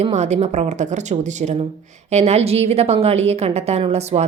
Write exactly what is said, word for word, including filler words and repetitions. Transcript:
മാധ്യമപ്രവർത്തകർ ചോദിച്ചിരുന്നു. എന്നാൽ ജീവിത പങ്കാളിയെ കണ്ടെത്താനുള്ള.